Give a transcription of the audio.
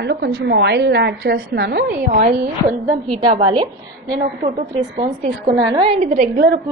కొంచెం oil add చేస్తున్నాను. ఈ ఆయిల్ కొంచెం హీట్ అవ్వాలి. నేను ఒక 2 to 3 spoons తీసుకున్నాను. అండ్ ఇది రెగ్యులర్.